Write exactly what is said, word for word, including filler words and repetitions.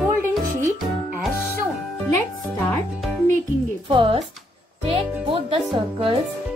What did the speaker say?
Folding sheet as shown. Let's start making it. First, take both the circles.